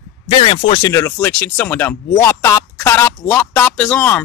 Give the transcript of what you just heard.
Very unfortunate affliction. Someone done whopped up, cut up, lopped up his arm.